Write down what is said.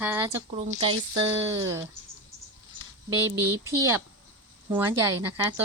เจ้ากรุงไกเซอร์ baby เพียบ หัวใหญ่นะคะตัว